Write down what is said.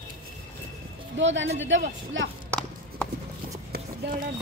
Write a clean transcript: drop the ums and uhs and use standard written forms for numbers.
दो दाने दे दे बस, ला।